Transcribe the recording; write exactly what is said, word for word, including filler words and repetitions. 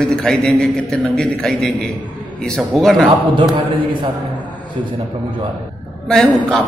दिखाई देंगे, कितने नंगे दिखाई देंगे, ये सब होगा ना। तो आप उद्धव ठाकरे जी के साथ में, शिवसेना प्रमुख जो आ रहे हैं। नहीं, उनका।